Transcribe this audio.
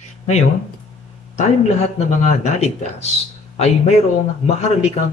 Ngayon, tayong lahat ng mga naligtas ay mayroong maharlikang